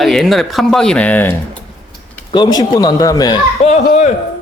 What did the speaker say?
옛날에 판박이네. 껌 씹고 난 다음에 어헐.